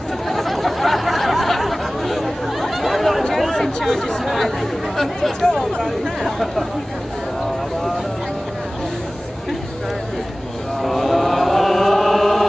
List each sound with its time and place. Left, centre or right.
0.3 s a sound: centre
3.6 s chatter: centre
5.4 s chatter: centre
10.8 s chant: centre